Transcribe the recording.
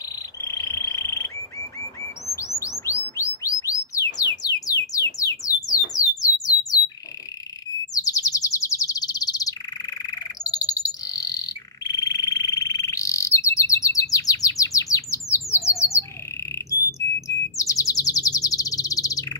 (no speech)